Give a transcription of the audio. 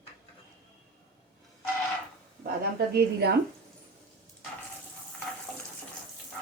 বাদামটা দিয়ে দিলাম।